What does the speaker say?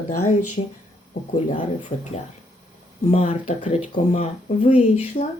Складаючи окуляри в футляр. Марта крадькома вийшла.